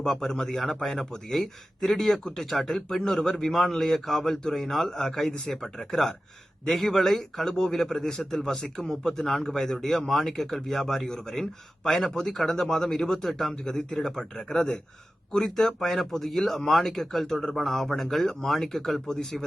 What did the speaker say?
ரூபாய் பெறுமதியான பயணப்பொதியை திருடிய குற்றச்சாட்டில் பெண் ஒருவர் விமான நிலைய காவல்துறையினால் கைது செய்யப்பட்டிருக்கிறார். தெஹிவளை கழுபோவில பிரதேசத்தில் வசிக்கும் 34 வயதுடைய மாணிக்கக்கல் வியாபாரி ஒருவரின் பயணப்பொதி கடந்த மாதம் 28ஆம் தேதி திருடப்பட்டிருக்கிறது. குறித்த பயணப்பொதியில் மாணிக்கக்கல் தொடர்பான ஆவணங்கள், மாணிக்கக்கல் பொதி செய்வதற்கான